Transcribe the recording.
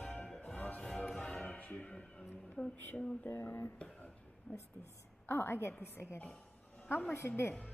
I got muscle ground chicken, onion, Pork shoulder. What's this? Oh, I get this. I get it. How much is it?